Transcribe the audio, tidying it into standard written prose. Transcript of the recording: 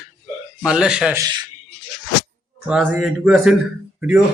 মারলে শেষ। তো আজি এইটুকু আছিল ভিডিও।